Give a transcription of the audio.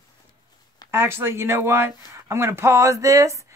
Actually, you know what? I'm going to pause this.